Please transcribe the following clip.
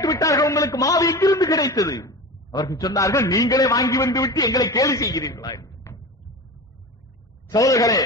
விட்டார்கள், உங்களுக்கு மாவு எங்கிருந்து கிடைத்தது? அவர்கள் சொன்னார்கள், நீங்களே வாங்கி வந்து விட்டு எங்களை கேலி செய்கிறீர்களா? சகோதரர்களே.